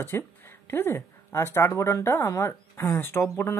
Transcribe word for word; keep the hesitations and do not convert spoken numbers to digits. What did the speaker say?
আছে, ঠিক আছে। আর স্টার্ট বাটনটা আমার স্টপ বাটন।